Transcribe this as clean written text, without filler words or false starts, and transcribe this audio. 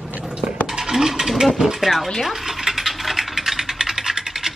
Tudo aqui pra olha.